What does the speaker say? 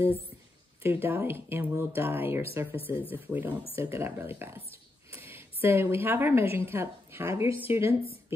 Food dye and will dye your surfaces if we don't soak it up really fast. So we have our measuring cup. Have your students be